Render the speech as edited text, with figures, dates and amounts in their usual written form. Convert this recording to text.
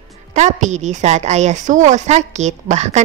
Tapi di saat ayah Suwo sakit, bahkan